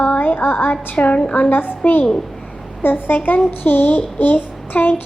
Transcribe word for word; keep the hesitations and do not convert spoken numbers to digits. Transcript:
Or a turn on the swing. The second key is thank.